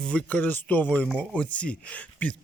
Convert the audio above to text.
Використовуємо оці.